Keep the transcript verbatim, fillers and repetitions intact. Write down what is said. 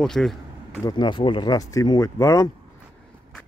Zoti do të na folë rreth këtij muajit Bajram.